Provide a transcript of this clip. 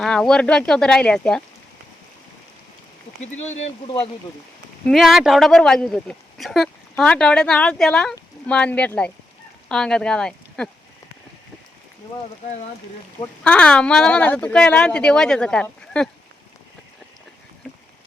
हा, वर डोक्यावर तर राहिले असत्या. तू किती दिवस रेनकोट वाजवत होती? मी आठवडाभर वाजवत होती. आठवड्यात आज त्याला मान भेटलाय, अंगात घालाय. मी मला काय आणते रेनकोट. हा, मला म्हणायचं तू काय आणते ते वाजायचं का?